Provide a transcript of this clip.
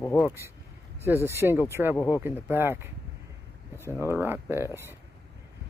Hooks. It says a single treble hook in the back. That's another rock bass.